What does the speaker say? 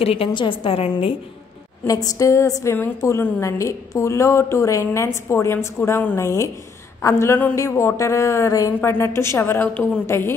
Return చేస్తారండి. Next swimming pool ఉందండి. పూల్లో 2 rain dance podiums కూడా ఉన్నాయి. అందులో నుండి వాటర్ రెయిన్ పడినట్టు షవర్ అవుతూ ఉంటాయి.